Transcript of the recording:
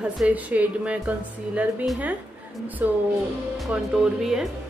से शेड में कंसीलर भी हैं, सो कॉन्टोर भी है।